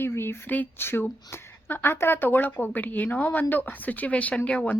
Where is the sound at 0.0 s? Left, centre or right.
Left.